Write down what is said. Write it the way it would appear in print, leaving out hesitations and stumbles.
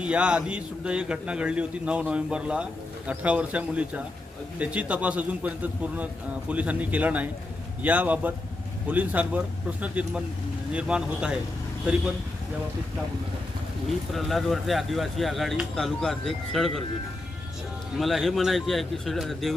याआधी सुद्धा एक घटना घडली होती 9 नोव्हेंबरला 18 वर्षा मुलीच्या, त्याची तपास अजूनपर्यंत पूर्ण पोलिसांनी केला नाही. याबाबत पोलिसांवर प्रश्न निर्माण होत आहे. तरी पण याबाबतीत का बोलणार आहे? मी प्रल्हाद वरटे, आदिवासी आघाडी तालुका अध्यक्ष, सडकर्जुनी. मला हे म्हणायचे आहे की देव.